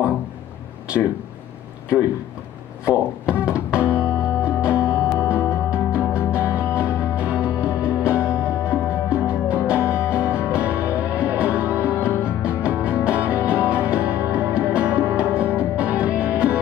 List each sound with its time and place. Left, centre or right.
2.8 s speech: centre
3.9 s music: centre